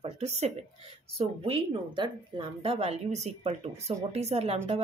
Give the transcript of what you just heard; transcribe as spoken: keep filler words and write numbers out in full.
Equal to seven. So we know that lambda value is equal to, so what is our lambda